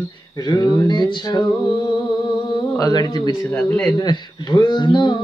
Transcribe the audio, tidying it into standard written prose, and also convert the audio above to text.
रुनेछौ। अगाडि चाहिँ बिर्सेँ साथीले, होइन? भुल्नु।